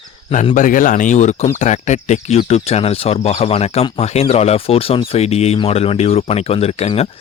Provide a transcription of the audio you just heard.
நண்பர்கள் அனைவருக்கும் tractor tech YouTube channel சார்பாக வணக்கம். மகேந்திராவில் 475 DI model வண்டி விற்பனைக்கு வந்திருக்குங்க.